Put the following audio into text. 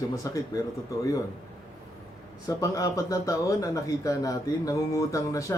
Masakit pero totoo yun. Sa pang-apat na taon, ang nakita natin, nangungutang na siya.